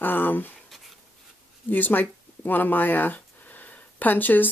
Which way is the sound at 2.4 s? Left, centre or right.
Left.